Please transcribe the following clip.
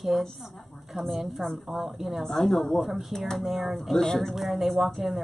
Kids come in from all, I know what. from here and there and Listen. everywhere, and they walk in and they're